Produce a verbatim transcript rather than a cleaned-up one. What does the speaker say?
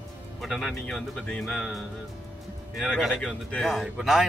But ஆனால் நீங்கள் வந்து பார்த்தீங்கன்னா நேராக கடைக்கு வந்துட்டு இப்போ நான்.